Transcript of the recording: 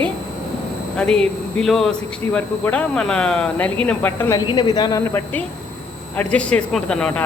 అది బిలో 60 వరకు కూడా మన నలిగిన బట్ట నలిగిన విధానాన్ని బట్టి అడ్జస్ట్ చేసుకుంటుంది అన్నమాట.